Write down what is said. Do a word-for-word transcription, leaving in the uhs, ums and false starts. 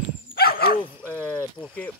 O povo, é, porque